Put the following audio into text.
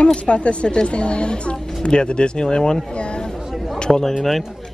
I almost bought this at Disneyland. Yeah, the Disneyland one? Yeah. $12.99?